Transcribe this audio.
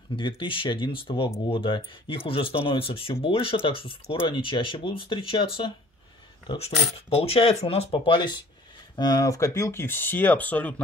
2011 года. Их уже становится все больше, так что скоро они чаще будут встречаться. Так что вот получается, у нас попались в копилки все абсолютно.